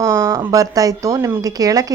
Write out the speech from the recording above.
ಬರ್ತಾಯಿತ್ತು, ನಿಮಗೆ ಕೇಳೋಕ್ಕೆ.